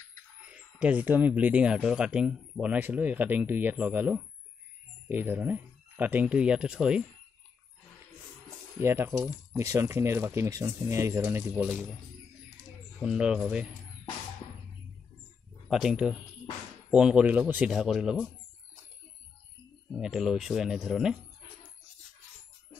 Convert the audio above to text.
এতিয়া যিটো আমি ব্লিডিং হাৰ্টৰ কাটিং বনাইছিলোঁ, এই কাটিংটো ইয়াত লগালোঁ। এই ধৰণে কাটিংটো ইয়াতে থৈ ইয়াত আকৌ মিশ্ৰণখিনি আৰু বাকী মিশ্ৰণখিনি এই ধৰণে দিব লাগিব। সুন্দৰভাৱে কাটিংটো পোন কৰি ল'ব, চিধা কৰি ল'ব। ইয়াতে লৈছোঁ এনেধৰণে।